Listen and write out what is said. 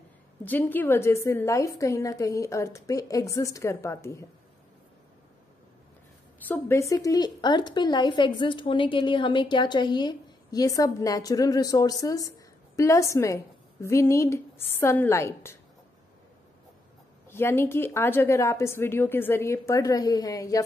जिनकी वजह से लाइफ कहीं ना कहीं अर्थ पे एग्जिस्ट कर पाती है। सो बेसिकली अर्थ पे लाइफ एग्जिस्ट होने के लिए हमें क्या चाहिए? ये सब natural resources plus में we need sunlight. यानी कि आज अगर आप इस वीडियो के जरिए पढ़ रहे हैं या